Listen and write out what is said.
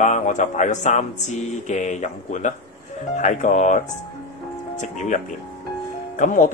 啦，我就擺咗三支嘅飲管啦，喺個植料入邊。咁我。